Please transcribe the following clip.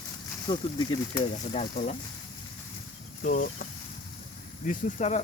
চতুর্দিকে বিছিয়ে গেছে ডালপালা। তো লিচুর চারা।